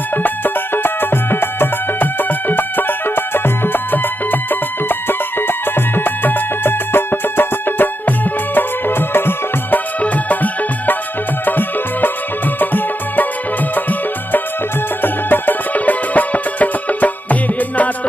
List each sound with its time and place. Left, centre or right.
0.2 s music: left
10.0 s music: left